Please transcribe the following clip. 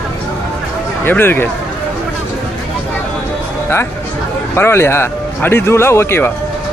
எப்படி இருக்கு? ஆ பரவாயில்லையா? அடி தூளா ஓகேவா?